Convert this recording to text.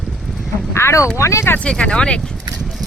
আরো অনেক আছে এখানে, অনেক।